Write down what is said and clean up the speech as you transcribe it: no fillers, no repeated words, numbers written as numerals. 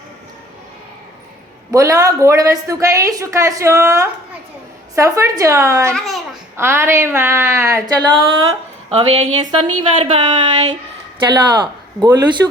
બોલો, ગોળ વસ્તુ કઈ? શું ખાશો? સફરજન. અરે વાહ! ચલો, હવે અહીંયા શનિવાર ભાઈ. ચલો, ગોલું શું?